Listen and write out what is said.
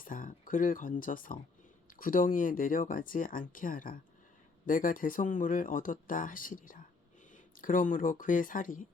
그를 건져서 구덩이에 내려가지 않게 하라. 내가 대속물을 얻었다 하시리라. 그러므로 그의 살이